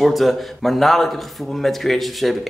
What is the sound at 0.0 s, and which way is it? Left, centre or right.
Speech, centre.